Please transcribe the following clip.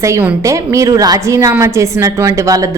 అయి ఉంటే మీరు రాజీనామా చేసినటువంటి వాళ్ళ.